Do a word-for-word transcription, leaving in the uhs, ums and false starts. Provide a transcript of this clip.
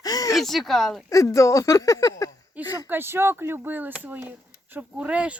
І чекали. Добре. І щоб качок любили своїх, щоб курей,